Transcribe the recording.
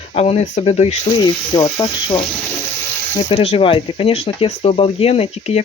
А вони собі дійшли і все. Так що не переживайте. Звісно, тісто обалденне, тільки як.